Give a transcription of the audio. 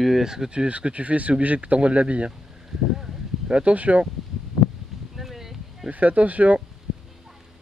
Ce que tu fais, c'est obligé que t'envoies de la bille. Hein. Fais attention. Non mais... Mais fais attention.